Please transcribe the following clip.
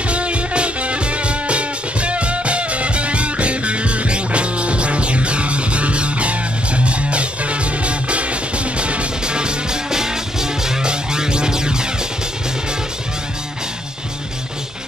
(no speech)